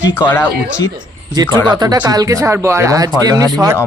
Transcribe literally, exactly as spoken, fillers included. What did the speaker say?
কি করা উচিত, কি করা জেঠুর কথাটা কালকে উচিত নয়। ছাড়বো, আর এবং আজকে এমনি ফলহারিণী। শর্ট।